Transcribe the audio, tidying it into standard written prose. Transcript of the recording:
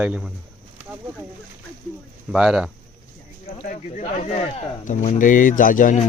लागली म्हणून बाहेर आ. तर मंडळी, जाजा आणि.